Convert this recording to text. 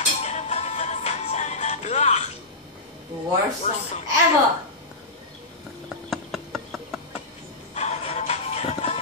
Worst song ever.